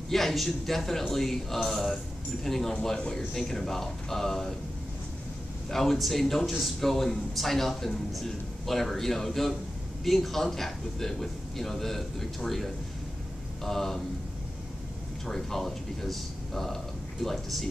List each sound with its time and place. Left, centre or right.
0.1 s a man's voice: centre; by 3.3 s left
3.3 s a man's voice: centre
5.7 s a man's voice: centre
15.2 s a man's voice: centre